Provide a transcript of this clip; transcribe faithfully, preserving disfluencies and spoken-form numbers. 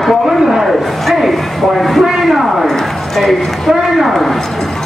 For Lindenhurst, eight point three nine, eight three nine.